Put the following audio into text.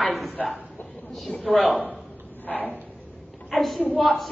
Kinds of stuff. She's thrilled, okay? And she